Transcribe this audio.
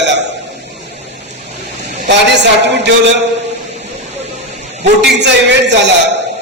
पाणी साठवून ठेवलं, बोटिंगचा इव्हेंट झाला.